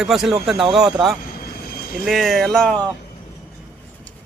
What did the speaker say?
ಬೈಪಾಸಲ್ಲಿ ಹೋಗ್ತಾ ನವಗಾವ್ ಹತ್ರ. ಇಲ್ಲಿ ಎಲ್ಲ.